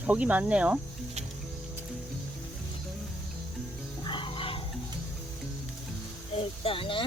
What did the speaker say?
저기 많네요. 일단은.